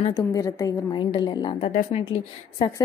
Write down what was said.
ತುಂಬಿರುತ್ತೆ ಇವ್ರ ಮೈಂಡಲ್ಲೆಲ್ಲ ಅಂತ. Definitely success.